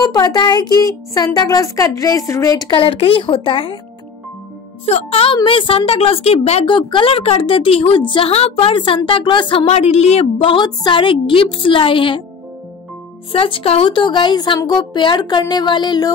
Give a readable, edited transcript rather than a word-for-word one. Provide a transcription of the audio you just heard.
पता है कि सांता क्लॉज का dress red colour का ही होता है। तो अब मैं सांता क्लॉज की बैग को कलर कर देती हूँ, जहाँ पर सांता क्लॉज हमारे लिए बहुत सारे गिफ्ट्स लाए हैं। सच कहूँ तो गाइस, हमको प्यार करने वाले लोग।